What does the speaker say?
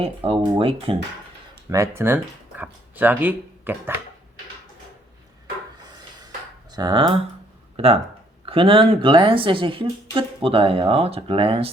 Awakened. 매트는 갑자기 깼다. 자, 그 다음 그는 glance에서 힐끗 보다예요. 자, glance.